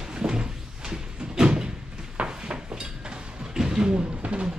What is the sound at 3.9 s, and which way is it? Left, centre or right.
Drum, right.